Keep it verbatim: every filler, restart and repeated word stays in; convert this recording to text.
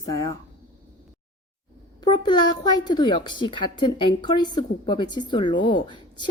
있어요. 프로필락 화이트도 역시 같은 anchorless 공법의 칫솔로.